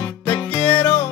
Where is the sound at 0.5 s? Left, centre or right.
Left.